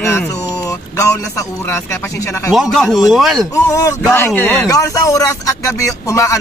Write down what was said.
So, gahol na sa oras. Kaya pasensya na kayo. Wow, gahol! Oo, gahol. Gahol sa oras at gabi.